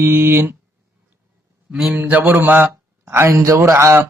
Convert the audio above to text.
মিম জবর মা, আইন জবর আ।